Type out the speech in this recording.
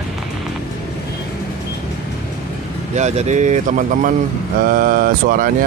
Ya, jadi teman-teman, suaranya